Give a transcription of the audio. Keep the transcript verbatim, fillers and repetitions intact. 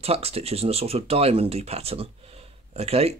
Tuck stitches in a sort of diamondy pattern. Okay.